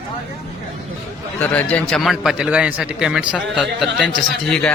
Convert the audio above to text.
तर ज्यांच्या मंडपातील गायींसाठी कमेंट्स असतात, तर त्यांच्यासाठी ही गाय.